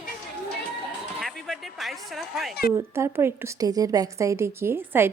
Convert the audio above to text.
Happy birthday পায়েস ছাড়া হয়? তো তারপর একটু স্টেজের ব্যাক সাইডে গিয়ে সাইড।